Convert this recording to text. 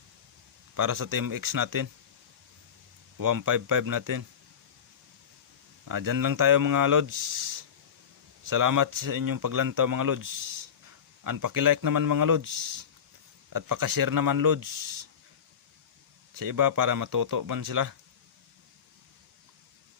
Para sa Team X natin. 155 natin. Dyan lang tayo, mga lods. Salamat sa inyong paglantaw, mga lods. And paki-like naman, mga lods. At paki-share naman, lods, sa iba para matuto man sila.